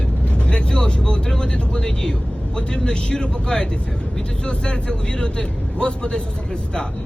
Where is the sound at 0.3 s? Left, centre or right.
Left.